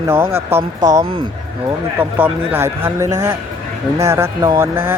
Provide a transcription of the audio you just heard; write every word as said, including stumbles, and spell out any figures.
น้องอะปอมปอมโอ้มีปอมปอมมีหลายพันเลยนะฮะโอ้ยน่ารักนอนนะฮะ